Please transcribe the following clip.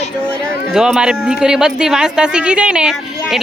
જો અમારે દીકરી બધી વાંચતા શીખી જાય ને.